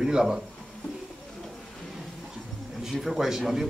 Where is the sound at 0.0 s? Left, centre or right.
Centre.